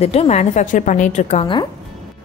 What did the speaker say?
வந்துட்டு மேனுஃபேக்சர் பண்ணிகிட்ருக்காங்க.